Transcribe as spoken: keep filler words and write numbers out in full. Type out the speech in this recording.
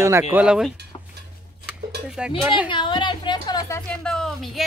Una cola, güey. Miren, ahora el fresco lo está haciendo Miguel.